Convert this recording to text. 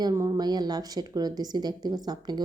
আর মোর মাইয়া লাভ সেট করে দিছি, দেখতে পাচ্ছেন আপনাকে।